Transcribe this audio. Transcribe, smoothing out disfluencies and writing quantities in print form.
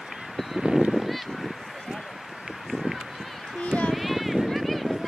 Sí.